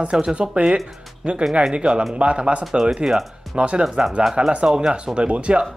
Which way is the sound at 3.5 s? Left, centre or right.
Right.